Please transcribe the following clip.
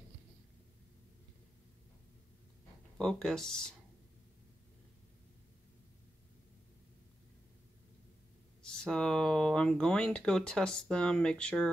Focus. So I'm going to go test them, make sure